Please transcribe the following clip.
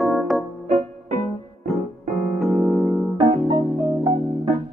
(no speech)